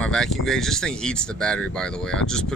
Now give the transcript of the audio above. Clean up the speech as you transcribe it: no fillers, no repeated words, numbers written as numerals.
My vacuum gauge, this thing eats the battery, by the way. I just put